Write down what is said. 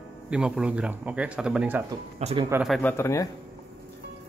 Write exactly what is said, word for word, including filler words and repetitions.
lima puluh gram. Oke, satu banding satu. Masukin clarified butternya.